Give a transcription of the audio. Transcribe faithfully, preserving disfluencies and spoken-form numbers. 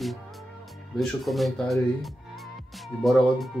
Deixa o comentário aí e bora logo pro